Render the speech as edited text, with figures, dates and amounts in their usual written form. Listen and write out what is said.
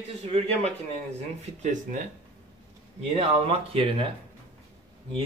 Süpürge makinenizin filtresini yeni almak yerine